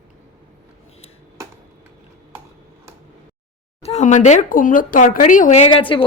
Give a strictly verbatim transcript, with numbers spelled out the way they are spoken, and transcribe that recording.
আমাদের কুমড়োর তরকারি হয়ে গেছে।